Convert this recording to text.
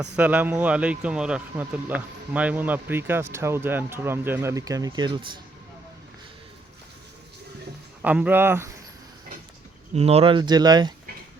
আসসালামু আলাইকুম রহমতুল্লাহ। Maimuna precast house and Ramzan Ali chemicals. আমরা নড়াইল জেলায়।